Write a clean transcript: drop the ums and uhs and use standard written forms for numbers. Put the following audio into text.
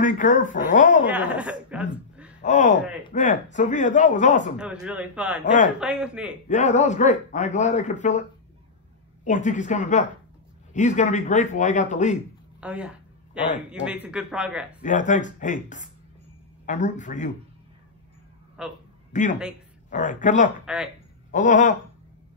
Curve for all of us. That's Oh, right. Man, Sophia, that was awesome. That was really fun. Thanks All right. for playing with me. Yeah, that was great. I'm glad I could fill it. Oh, I think he's coming back. He's going to be grateful I got the lead. Oh, yeah. Yeah, All right, you made some good progress. Yeah, thanks. Hey, psst, I'm rooting for you. Oh. Beat him. Thanks. All right, good luck. All right. Aloha.